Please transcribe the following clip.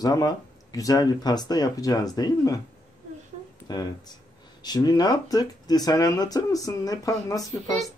Ama güzel bir pasta yapacağız, değil mi? Evet. Şimdi ne yaptık? Sen anlatır mısın? Nasıl bir pasta?